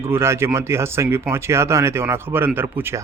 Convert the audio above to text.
ગૃહ રાજ્યમંત્રી હર્ષ સંઘવી પહોંચ્યા હતા અને તેઓના ખબર અંતર પૂછ્યા.